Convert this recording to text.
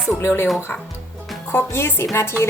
สุกเร็วๆค่ะ ครบ 20 นาที